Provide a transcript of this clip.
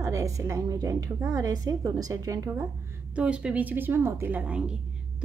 और ऐसे लाइन में ज्वाइंट होगा और ऐसे दोनों साइड ज्वाइंट होगा। तो इस पर बीच बीच में मोती लगाएंगे।